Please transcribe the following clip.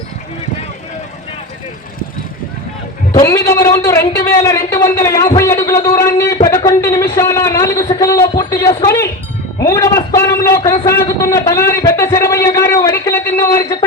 9వ round 2250 అడుగుల దూరాన్ని 11 నిమిషాల 4 సెకండ్లలో పూర్తి చేసుకొని మూడవ స్థానంలో కొనసాగుతున్న తలారి పెద్ద శరవయ్య గారు వరికిల తిన్న వారి.